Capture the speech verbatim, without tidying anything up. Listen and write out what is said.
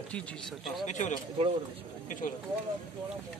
जी जी sir. पीछे हो जाओ, थोड़ा और पीछे हो जाओ।